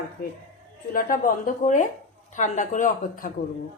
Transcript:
Perfect. চুলাটা বন্ধ করে ঠান্ডা করে অপেক্ষা করব।